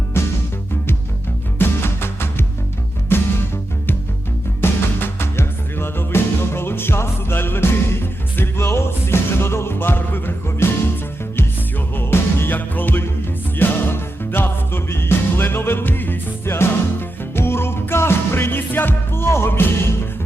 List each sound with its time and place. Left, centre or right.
0.1 s music: left
1.5 s music: left
4.6 s music: left
11.9 s music: left